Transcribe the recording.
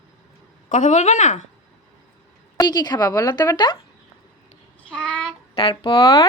কথা বলবো না? কি কি খাবা বলো তো বেটা? তারপর?